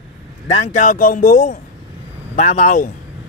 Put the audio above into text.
Đang cho con bú, bà bầu.